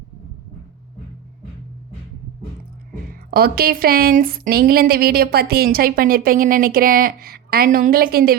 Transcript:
Okay friends, நீங்களும் இந்த video பார்த்து என்ஜாய் பண்ணியிருப்பீங்கன்னு நினைக்கிறேன். அண்ட் உங்களுக்கு இந்த